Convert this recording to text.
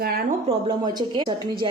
ઘણાનો problem હોય છે કે ચટણી જ્યારે